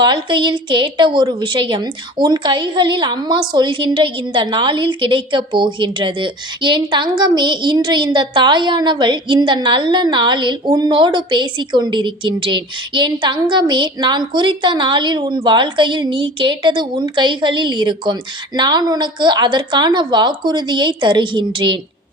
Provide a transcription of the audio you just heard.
வாழ்க்கையில் கேட்ட ஒரு விஷயம் உன் கைகளில் அம்மா சொல்கின்ற இந்த நாளில் கிடைக்கப் போகின்றது. என் தங்கமே, இன்று இந்த தாயானவள் இந்த நல்ல நாளில் உன்னோடு பேசிக் கொண்டிருக்கின்றேன். என் தங்கமே, நான் குறித்த நாளில் உன் வாழ்க்கையில் நீ கேட்டது உன் கைகளில் இருக்கும். நான் உனக்கு அதற்கான வாக்குறுதியை தருகின்றேன்.